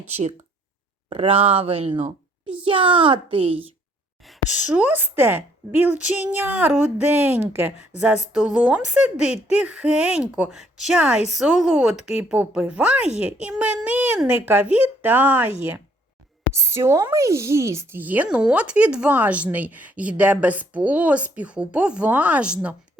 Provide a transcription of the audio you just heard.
Чик. Правильно, п'ятий. Шосте білченя руденьке, за столом сидить тихенько, чай солодкий попиває, іменинника вітає. Сьомий гість єнот відважний, йде без поспіху, поважно.